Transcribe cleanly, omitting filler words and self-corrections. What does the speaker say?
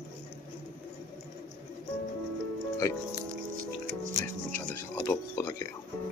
はい。ね、もうちゃんです。あとここだけ。